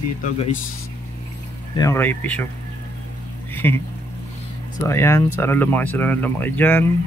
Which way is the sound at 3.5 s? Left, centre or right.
Centre.